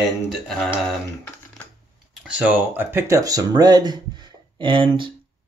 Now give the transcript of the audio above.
And so I picked up some red, and